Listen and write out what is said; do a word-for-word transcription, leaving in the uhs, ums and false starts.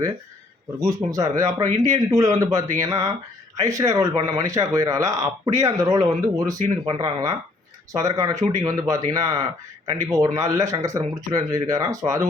ஒரு கூஸ் பம்ஸாக இருந்தது. அப்புறம் இந்தியன் டூவில் வந்து பார்த்தீங்கன்னா ஐஸ்வர்யா ரோல் பண்ண மனிஷா கொய்ராலா அப்படியே அந்த ரோலை வந்து ஒரு சீனுக்கு பண்ணுறாங்களாம். ஸோ அதற்கான ஷூட்டிங் வந்து பார்த்தீங்கன்னா கண்டிப்பாக ஒரு நாளில் சங்கர் சார் முடிச்சிருவேன்னு சொல்லியிருக்காராம். ஸோ அது.